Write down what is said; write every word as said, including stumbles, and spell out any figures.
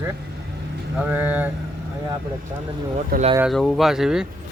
હવે અહીંયા આપણે ચાંદની હોટલ આવ્યા છે, ઊભા છે.